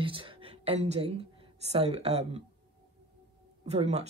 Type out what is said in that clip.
Ending. So very much.